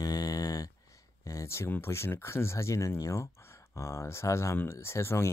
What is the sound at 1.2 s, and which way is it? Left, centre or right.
Speech, left.